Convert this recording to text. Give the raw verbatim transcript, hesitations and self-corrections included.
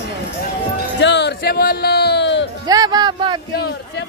जोर से बोलो जय बाबा की। जोर से।